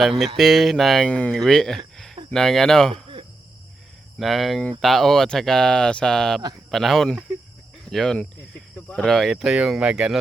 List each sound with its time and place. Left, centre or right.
0.0 s speech: centre
1.0 s speech: centre
1.4 s speech: centre
4.2 s speech: centre